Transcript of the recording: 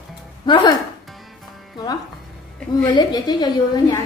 Ngon quá. Clip giải trí cho vui cả nhà.